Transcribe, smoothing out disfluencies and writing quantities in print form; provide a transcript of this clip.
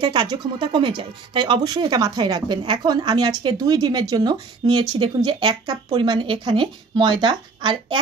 কার্যক্ষমতা কমে যায়, তাই অবশ্যই এটা মাথায় রাখবেন। এখন আমি আজকে 2 ডিমের জন্য নিয়েছি দেখুন যে 1 কাপ পরিমাণ এখানে ময়দা আর